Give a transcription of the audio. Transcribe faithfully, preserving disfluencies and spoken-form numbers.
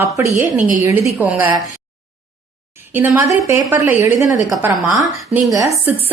அப்படியே நீங்க எழுதிக்கோங்க. இந்த மாதிரி பேப்பர்ல எழுதினதுக்கு அப்புறமா நீங்க சிக்ஸ்.